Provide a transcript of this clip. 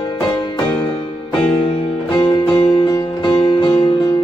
(no speech)